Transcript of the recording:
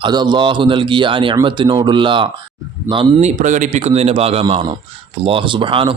അത് അള്ളാഹു നൽകിയ ആ നിഅമത്തിനോടുള്ള നന്ദി പ്രകടിപ്പിക്കുന്നതിന്റെ ഭാഗമാണ്. അള്ളാഹു സുബ്ഹാനഹു.